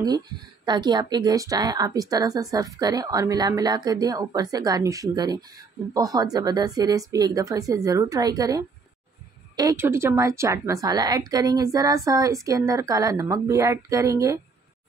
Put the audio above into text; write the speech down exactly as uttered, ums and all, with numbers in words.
ताकि आपके गेस्ट आएँ, आप इस तरह से सर्व करें और मिला मिला कर दें, ऊपर से गार्निशिंग करें। बहुत ज़बरदस्त ये रेसिपी, एक दफ़ा इसे ज़रूर ट्राई करें। एक छोटी चम्मच चाट मसाला ऐड करेंगे, ज़रा सा इसके अंदर काला नमक भी ऐड करेंगे।